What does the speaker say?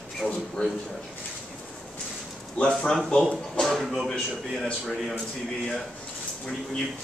That was a great catch. Left front, Bo? Urban Bo Bishop, BNS Radio and TV. When you